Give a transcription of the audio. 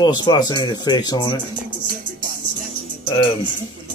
Little spots I need to fix on it.